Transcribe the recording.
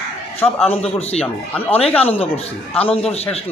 সব আনন্দ করছি আমি অনেক আনন্দ করছি, আনন্দ শেষ।